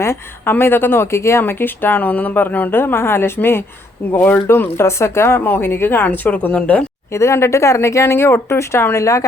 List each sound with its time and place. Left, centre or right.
0.0 s a woman's voice: left
7.1 s speech: left